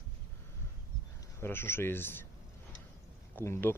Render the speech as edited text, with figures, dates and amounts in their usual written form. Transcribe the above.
Хорошо, що є кум доктор.